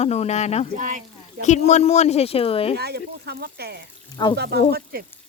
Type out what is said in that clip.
หนูนาเนาะ คิดม่วนๆเฉย ยายอย่าพูดคำว่าแก่ ๆ เอา เบาๆก็เจ็บ